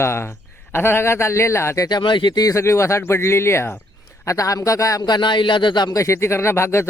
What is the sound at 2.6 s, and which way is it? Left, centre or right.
Speech, left.